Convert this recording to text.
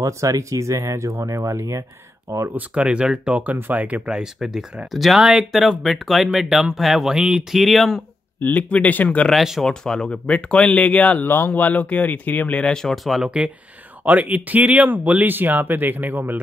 बहुत सारी चीज़ें हैं जो होने वाली हैं और उसका रिजल्ट टोकनफाई के प्राइस पे दिख रहा है। तो जहां एक तरफ बिटकॉइन में डंप है, वहीं इथीरियम लिक्विडेशन कर रहा है शॉर्ट्स वालों के। बिटकॉइन ले गया लॉन्ग वालों के और इथीरियम ले रहा है शॉर्ट्स वालों के, और इथीरियम बुलिश यहाँ पे देखने को मिल।